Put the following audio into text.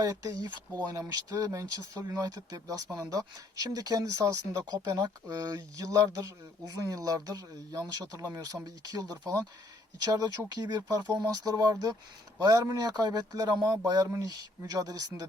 Gayet de iyi futbol oynamıştı Manchester United deplasmanında. Şimdi kendi sahasında Kopenhag yıllardır, uzun yıllardır, yanlış hatırlamıyorsam bir iki yıldır falan içeride çok iyi bir performansları vardı. Bayern Münih'e kaybettiler ama Bayern Münih mücadelesinde